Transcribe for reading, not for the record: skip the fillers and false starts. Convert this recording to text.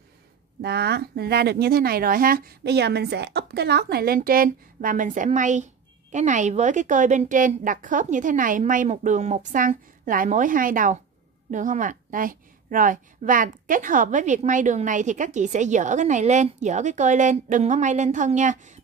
Đó, mình ra được như thế này rồi ha. Bây giờ mình sẽ úp cái lót này lên trên và mình sẽ may cái này với cái cơi bên trên, đặt khớp như thế này, may một đường 1 xăng lại mối hai đầu. Được không ạ? Đây. Rồi, và kết hợp với việc may đường này thì các chị sẽ dỡ cái này lên, dỡ cái cơi lên, đừng có may lên thân nha.